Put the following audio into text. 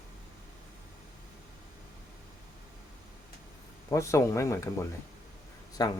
เพราะทรงไม่เหมือนกันหมดเลย สั่ง